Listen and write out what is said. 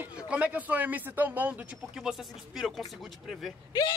Como é que eu sou um MC tão bom, do tipo que você se inspira, eu consigo te prever?